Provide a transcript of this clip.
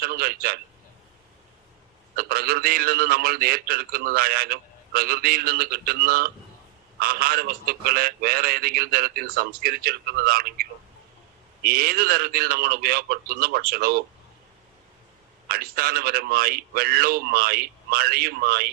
കഴിച്ചാലും, അത് പ്രകൃതിയിൽ നിന്ന് നമ്മൾ നേരിട്ടെടുക്കുന്നതായാലും പ്രകൃതിയിൽ നിന്ന് കിട്ടുന്ന ആഹാര വസ്തുക്കളെ വേറെ ഏതെങ്കിലും തരത്തിൽ സംസ്കരിച്ചെടുക്കുന്നതാണെങ്കിലും ഏത് തരത്തിൽ നമ്മൾ ഉപയോഗപ്പെടുത്തുന്ന ഭക്ഷണവും അടിസ്ഥാനപരമായി വെള്ളവുമായി മഴയുമായി.